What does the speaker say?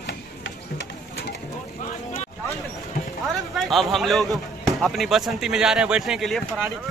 अब हम लोग अपनी बसंती में जा रहे हैं बैठने के लिए। फरारी।